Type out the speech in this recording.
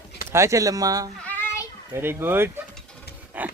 Hi Chellamma. Very good.